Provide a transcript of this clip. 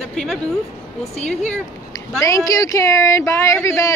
The Prima booth. We'll see you here. Bye. Thank you, Karen. Bye, everybody.